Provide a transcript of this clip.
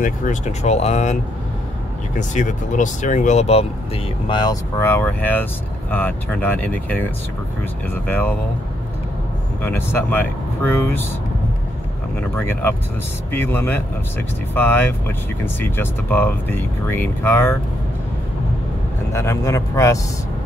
The cruise control on. You can see that the little steering wheel above the miles per hour has turned on, indicating that SuperCruise is available. I'm going to set my cruise. I'm going to bring it up to the speed limit of 65, which you can see just above the green car. And then I'm going to press